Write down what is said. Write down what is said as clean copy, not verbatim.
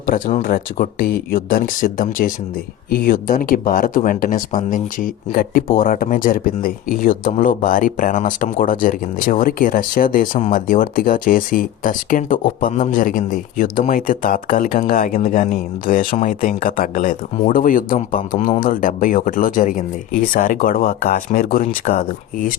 ప్రజలను రెచ్చగొట్టి యుద్ధానికి సిద్ధం చేసింది. ఈ యుద్ధానికి భారత్ వెంటనే స్పందించి గట్టి పోరాటమే జరిపింది. ఈ యుద్ధంలో భారీ ప్రాణ నష్టం కూడా జరిగింది. చివరికి రష్యా దేశం మధ్యవర్తిగా చేసి తష్కెంట్ ఒప్పందం జరిగింది. యుద్ధం అయితే తాత్కాలికంగా ఆగింది కానీ ద్వేషం అయితే ఇంకా తగ్గలేదు. మూడవ యుద్ధం 1971లో జరిగింది. ఈసారి గొడవ కాశ్మీర్ గురించి కాదు, ఈస్ట్